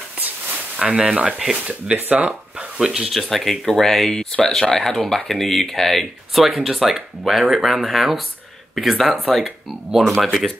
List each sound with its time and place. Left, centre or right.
0.7 s speech: centre
2.8 s speech: centre
3.1 s speech: centre